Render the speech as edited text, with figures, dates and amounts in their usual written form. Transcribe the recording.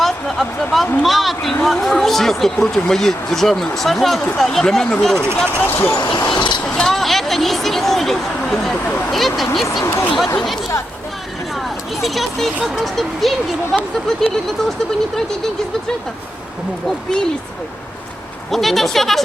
Обзывал меня. Маты, Всі, хто проти моєї державної символіки, Пожалуйста, для мене вороги. Я прошу, извините, я Это не символика. Это не символика. И сейчас стоит вопрос, чтобы деньги вы вам заплатили для того, чтобы не тратить деньги с бюджета. Купились вы. Вот это вся ваша.